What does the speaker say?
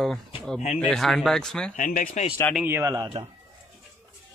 Hand bags में starting ये वाला आता।